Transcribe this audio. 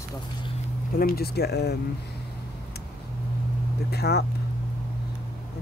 Stuff. But let me just get the cap.